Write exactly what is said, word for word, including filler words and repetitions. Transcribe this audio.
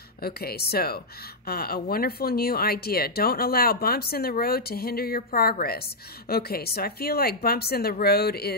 Okay, so uh, a wonderful new idea. Don't allow bumps in the road to hinder your progress. Okay, so I feel like bumps in the road is